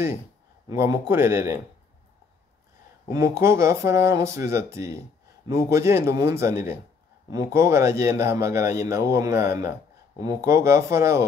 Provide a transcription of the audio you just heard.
Ngo amukurerere? Umukobwa wa Farawo aramusubiza ati: "Nuko genda umunzanire." Umukobwa aragenda ahamagara nyina w'uwo mwana. Umukobwa wa Farawo.